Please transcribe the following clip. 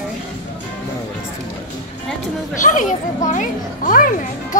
No, that's too much. I have to move it. Hi everybody, I'm at